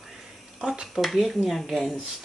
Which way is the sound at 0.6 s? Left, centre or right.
Centre.